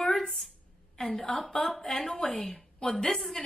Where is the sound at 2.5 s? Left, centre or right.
Centre.